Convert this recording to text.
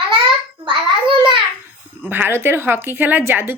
ভারতের হকি খেলার জাদু।